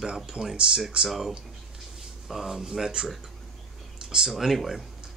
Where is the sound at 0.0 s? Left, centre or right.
Centre.